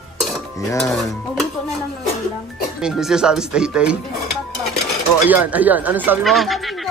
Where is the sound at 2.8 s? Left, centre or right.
Centre.